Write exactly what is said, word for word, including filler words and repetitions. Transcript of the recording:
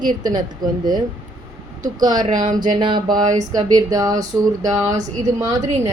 கீர்த்தனத்துக்கு வந்து துக்காராம், ஜனாபாய்ஸ், கபீர்தாஸ், சூர்தாஸ் இது மாதிரி.